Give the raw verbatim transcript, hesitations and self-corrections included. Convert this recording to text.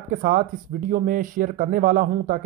आपके साथ इस वीडियो में शेयर करने वाला हूं ताकि।